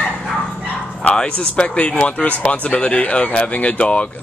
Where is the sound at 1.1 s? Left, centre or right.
Centre.